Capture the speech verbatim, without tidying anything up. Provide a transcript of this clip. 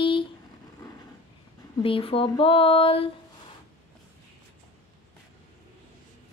B for ball.